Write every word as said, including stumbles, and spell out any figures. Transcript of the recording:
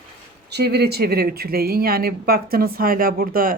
Çevire çevire ütüleyin. Yani baktınız hala burada.